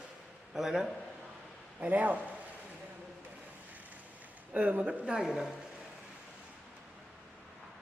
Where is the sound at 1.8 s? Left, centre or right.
Right.